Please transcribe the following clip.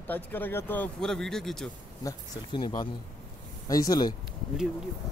Touch करेगा तो पूरा वीडियो खींचो ना, सेल्फी नहीं बाद में ऐसे ले। वीडियो।